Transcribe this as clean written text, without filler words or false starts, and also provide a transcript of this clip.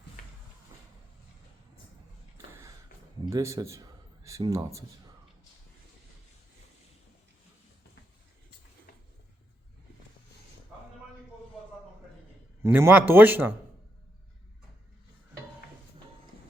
10:17. Нема точно?